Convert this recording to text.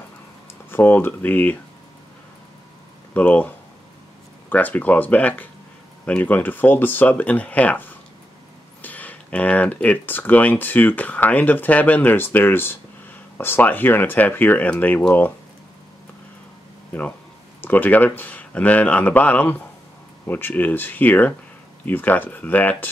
Fold the little Graspy Claws back. Then you're going to fold the sub in half. And it's going to kind of tab in. There's a slot here and a tab here, and they will, you know, go together. And then on the bottom, which is here, you've got that.